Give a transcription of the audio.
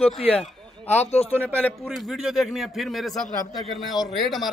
होती है। आप दोस्तों ने पहले पूरी वीडियो देखनी है, फिर मेरे साथ राब्ता करना है और रेट हमारा।